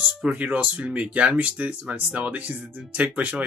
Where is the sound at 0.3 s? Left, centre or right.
Right.